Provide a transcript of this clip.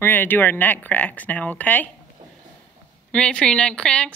We're going to do our neck cracks now, okay? You ready for your neck cracks?